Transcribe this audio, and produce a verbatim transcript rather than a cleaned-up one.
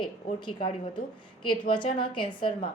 ઓળખી કાઢ્યું હતું કે ત્વચાના કેન્સરમાં.